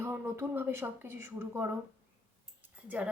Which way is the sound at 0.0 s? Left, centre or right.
Right.